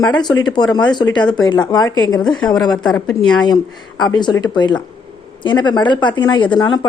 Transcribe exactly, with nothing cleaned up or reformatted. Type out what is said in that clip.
Medal சொல்லிட்டு போகிற மாதிரி சொல்லிட்டாவது போயிடலாம். வாழ்க்கைங்கிறது அவரவர் தரப்பு நியாயம் அப்படின்னு சொல்லிட்டு போயிடலாம். ஏன்னா இப்போ மெடல் பார்த்தீங்கன்னா எதுனாலும்.